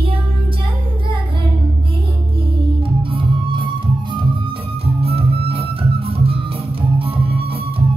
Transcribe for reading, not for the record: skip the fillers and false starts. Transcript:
चन्द्रघण्टेति.